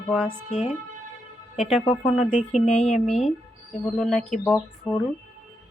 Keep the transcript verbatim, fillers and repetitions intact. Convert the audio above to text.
আজকে। এটা কখনো দেখি নাই আমি, এগুলো নাকি বক ফুল।